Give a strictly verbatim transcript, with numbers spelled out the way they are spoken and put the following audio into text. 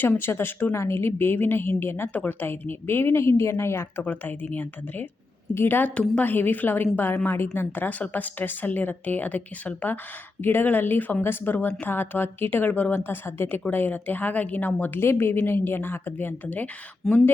ಚಮಚದಷ್ಟು ನಾನಿಲ್ಲಿ ಬೇವಿನ ಹಿಂಡಿಯನ್ನು ತಗೊಳ್ತಾ ಇದ್ದೀನಿ. ಬೇವಿನ ಹಿಂಡಿಯನ್ನು ಯಾಕೆ ತಗೊಳ್ತಾ ಇದ್ದೀನಿ ಅಂತಂದರೆ, ಗಿಡ ತುಂಬ ಹೆವಿ ಫ್ಲವರಿಂಗ್ ಬಾ ಮಾಡಿದ ನಂತರ ಸ್ವಲ್ಪ ಸ್ಟ್ರೆಸ್ಸಲ್ಲಿರುತ್ತೆ, ಅದಕ್ಕೆ ಸ್ವಲ್ಪ ಗಿಡಗಳಲ್ಲಿ ಫಂಗಸ್ ಬರುವಂಥ ಅಥವಾ ಕೀಟಗಳು ಬರುವಂಥ ಸಾಧ್ಯತೆ ಕೂಡ ಇರುತ್ತೆ. ಹಾಗಾಗಿ ನಾವು ಮೊದಲೇ ಬೇವಿನ ಹಿಂಡಿಯನ್ನು ಹಾಕಿದ್ವಿ ಅಂತಂದರೆ ಮುಂದೆ.